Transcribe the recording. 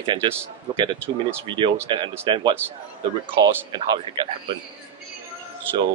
You can just look at the 2 minutes videos and understand what's the root cause and how it can happen. So.